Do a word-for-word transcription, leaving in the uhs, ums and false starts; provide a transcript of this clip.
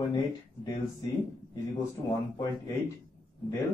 Point eight del C is equals to one point eight del.